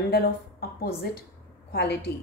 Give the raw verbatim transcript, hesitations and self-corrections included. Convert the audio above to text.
Bundle of opposite quality.